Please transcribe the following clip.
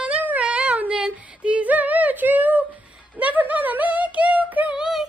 around and desert you. Never gonna make you cry.